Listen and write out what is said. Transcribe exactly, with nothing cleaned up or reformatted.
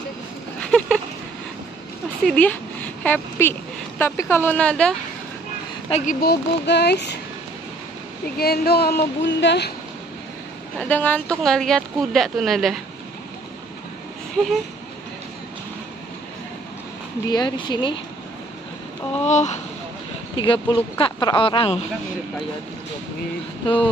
Pasti dia happy. Tapi kalau Nada lagi bobo guys, digendong sama bunda. Nada ngantuk nggak lihat kuda tuh Nada. Dia di sini. Oh, tiga puluh k per orang. Tuh.